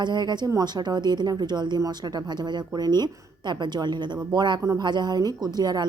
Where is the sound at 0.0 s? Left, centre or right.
Right.